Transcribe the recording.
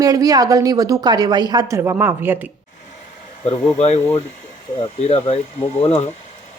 મેળવી આગળની વધુ કાર્યવાહી હાથ ધરવામાં આવી હતી. પ્રભુભાઈ ઓડ પીરાભાઈ, હું બોલું છું.